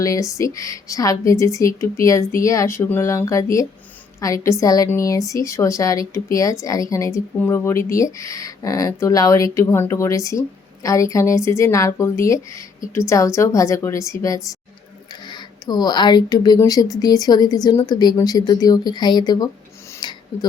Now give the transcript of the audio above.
এসেছি। শাক ভেজেছি একটু পেঁয়াজ দিয়ে আর শুকনো লঙ্কা দিয়ে, আর একটু স্যালাড নিয়ে এসেছি, শসা আর একটু পেঁয়াজ, আর এখানে যে কুমড়ো বড়ি দিয়ে তো লাউয়ের একটু ঘন্ট করেছি। আর এখানে এসে যে নারকোল দিয়ে একটু চাউ চাউ ভাজা করেছি, ব্যাস। তো আর একটু বেগুন সেদ্ধ দিয়েছি অদিতির জন্য, তো বেগুন সেদ্ধ দিয়ে ওকে খাইয়ে দেবো। তো।